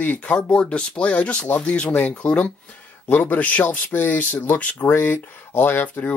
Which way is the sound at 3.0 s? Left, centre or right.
Left.